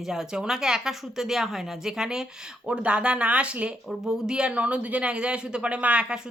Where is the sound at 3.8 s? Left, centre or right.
Centre.